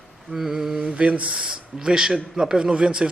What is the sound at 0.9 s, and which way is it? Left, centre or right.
A man's voice, right.